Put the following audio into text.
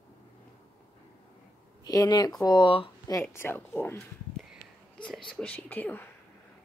Isn't it cool? It's so cool. It's so squishy too.